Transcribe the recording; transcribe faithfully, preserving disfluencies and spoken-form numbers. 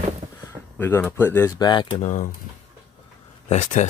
We're gonna put this back and um, let's test.